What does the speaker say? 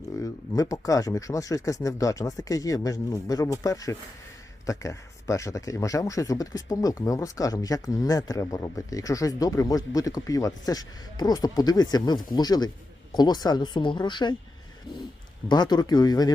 Ми покажемо, якщо у нас щось якась невдача, у нас таке є, ми ж, ну, ми робимо вперше таке, і можемо щось зробити, якусь помилку. Ми вам розкажемо, як не треба робити. Якщо щось добре, можете бути копіювати. Це ж просто подивитися, ми вложили колосальну суму грошей. Багато років.